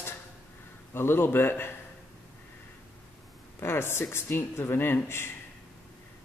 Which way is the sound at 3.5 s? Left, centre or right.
Left.